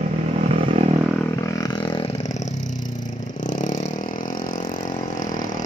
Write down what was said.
(no speech)